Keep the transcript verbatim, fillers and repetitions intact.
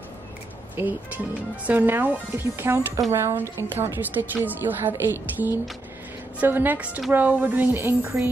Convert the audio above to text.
eighteen. So now if you count around and count your stitches, you'll have eighteen. So the next row we're doing an increase.